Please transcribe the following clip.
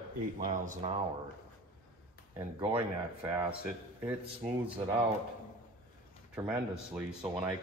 8 miles an hour. And going that fast, it smooths it out tremendously. So when I